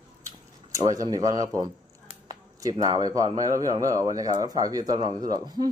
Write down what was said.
เอาไว้ส่ำนี้ก่อนครับผม คลิปหน้าไว้พ้อใหม่แล้วพี่น้องเด้อ เอาบรรยากาศมาฝากพี่ตอนน้องคือดอก